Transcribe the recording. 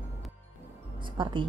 Seperti